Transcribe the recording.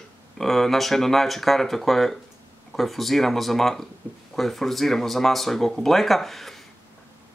Naša jedna od najjačih karata koje fuziramo Zamasu i Goku Blacka.